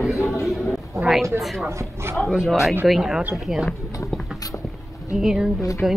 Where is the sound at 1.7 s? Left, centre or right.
Right.